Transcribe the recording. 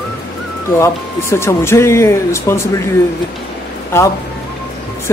तो आप इससे अच्छा मुझे ये रिस्पॉन्सिबिलिटी दे देते। आप।